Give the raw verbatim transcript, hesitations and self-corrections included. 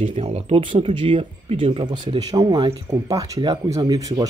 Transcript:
Gente tem aula todo santo dia, pedindo para você deixar um like, compartilhar com os amigos que gostam.